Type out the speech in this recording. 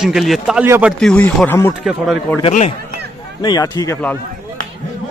के लिए तालियां बढ़ती हुई और हम उठ के थोड़ा रिकॉर्ड कर लें। नहीं यार ठीक है फिलहाल।